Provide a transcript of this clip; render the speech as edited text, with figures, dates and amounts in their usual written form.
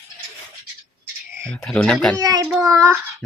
ถ้าลุ้นนำกัน มีอะไรบ่